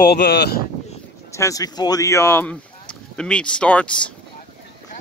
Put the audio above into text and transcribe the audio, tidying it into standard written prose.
All the tents before the meet starts.